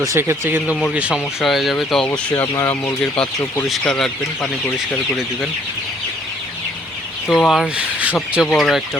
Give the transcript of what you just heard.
তো সেক্ষেত্রে কিন্তু মুরগির সমস্যা হয়ে যাবে। তো অবশ্যই আপনারা মুরগির পাত্র পরিষ্কার রাখবেন, পানি পরিষ্কার করে দিবেন। তো আর সবচেয়ে বড় একটা